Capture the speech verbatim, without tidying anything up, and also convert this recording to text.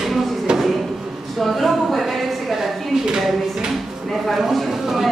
Δήμος ΕΣΥ, στον τρόπο που επέλεξε καταρχήν η κυβέρνηση να εφαρμόσει αυτό το